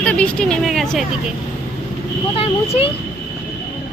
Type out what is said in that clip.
তো বৃষ্টি নেমে গেছে এদিকে। কোথায় মুছি?